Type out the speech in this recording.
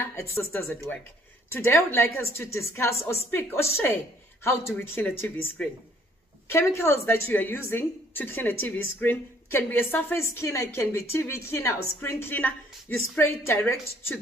At Sisters at Work. Today I would like us to discuss or speak or share how do we clean a TV screen. Chemicals that you are using to clean a TV screen can be a surface cleaner, it can be TV cleaner or screen cleaner. You spray it direct to